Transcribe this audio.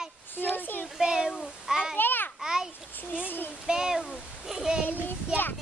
Chuchi pewu, ay, ay, chuchi pewu, delicia.